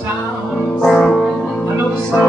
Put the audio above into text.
Times. I know the story.